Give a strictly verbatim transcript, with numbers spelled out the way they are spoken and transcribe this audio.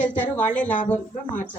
వెళ్తారు, వాళ్ళే లాభంగా మారుతారు.